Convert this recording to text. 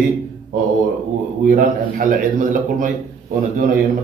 Oo ugu yaraan maxaa la ciidamadii la kulmay oona doonayo in.